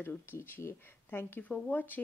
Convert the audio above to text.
ज़रूर कीजिए। Thank you for watching.